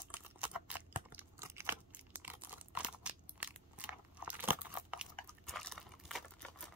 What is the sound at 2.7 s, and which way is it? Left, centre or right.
Crunch, centre.